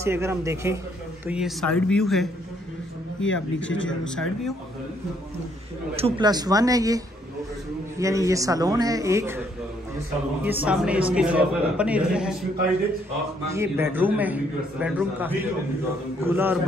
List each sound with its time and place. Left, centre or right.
0.0 s a man's voice: centre
3.2 s speech: left
4.0 s a man's voice: centre
5.9 s a man's voice: centre
8.0 s a man's voice: centre
10.4 s a man's voice: centre
13.5 s a man's voice: centre